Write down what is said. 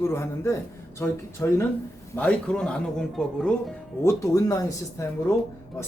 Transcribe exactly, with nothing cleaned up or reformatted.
하는데 저희, 저희는 마이크로 나노 공법으로 auto inline 시스템으로.